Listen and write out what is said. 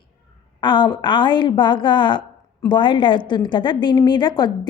Oil బాగా boiled అవుతుంది కదా, దీని మీద కొద్ది.